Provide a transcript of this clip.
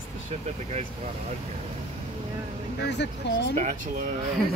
The shit that the guy's got on here. Yeah, like There's a comb. Spatula.